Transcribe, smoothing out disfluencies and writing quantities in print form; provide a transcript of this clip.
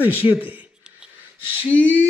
7. Sí.